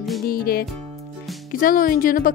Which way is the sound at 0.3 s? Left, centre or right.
Left.